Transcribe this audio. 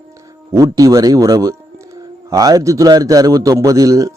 ஊட்டி வரை உறவு. 1969இல்.